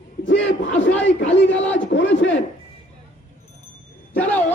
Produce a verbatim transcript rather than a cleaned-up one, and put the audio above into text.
যে ভাষায় গালিগালাজ করেছেন, যারা।